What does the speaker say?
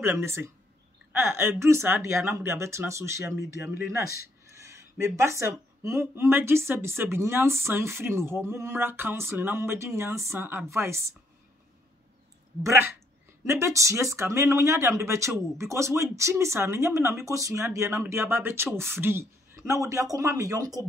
Problem ne sɛ a ɛduru saa deɛ a na mode abɛtena social media. Mele Nash, meba sɛ mo mmɛgye sɛbisɛbi nyansa mfiri mi hɔ. Mo mmra counseling na mo mmɛgye nyansa advice. Bra na bɛtua sika. Me no nyɛ adeɛ a mede bɛkyɛ wo, because woagyi me saa no, nyɛ me na mekɔsua adeɛ na mede aba bɛkyɛ wo free na wode akɔma me yɔnko.